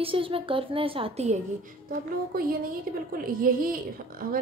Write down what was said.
से इसमें कर्वनेस आती हैगी। तो आप लोगों को ये नहीं है कि बिल्कुल यही, अगर।